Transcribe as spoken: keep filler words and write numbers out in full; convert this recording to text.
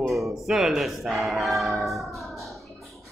Selesai.